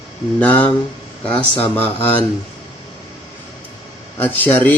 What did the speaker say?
ng kasamaan. At siya rin